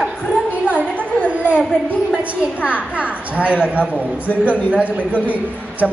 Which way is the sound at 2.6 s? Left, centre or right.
Right.